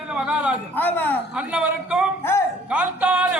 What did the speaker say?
மகாராஜன். ஆமா. அன்னவருக்கும் காந்தாரி.